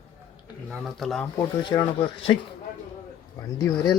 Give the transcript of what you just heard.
நாணத்தெல்லாம் போட்டு வச்சுறானு பாரு. சை, வண்டி மாதிரியே.